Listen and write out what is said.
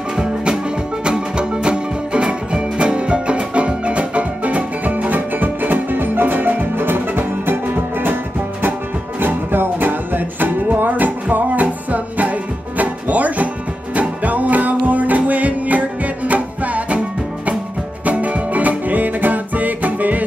Don't I let you wash my car on Sunday? Wash? Don't I warn you when you're getting fat? Ain't I gonna take a fish?